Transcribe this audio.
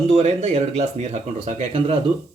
1.5ರಿಂದ 2 glass ನೀರು ಹಾಕೊಂಡ್ರೆ ಸಾಕು. ಯಾಕಂದ್ರೆ ಅದು